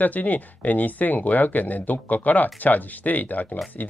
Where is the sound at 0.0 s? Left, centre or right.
Left.